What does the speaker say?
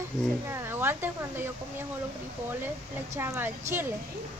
Nada. O antes cuando yo comía solo frijoles, le echaba el chile.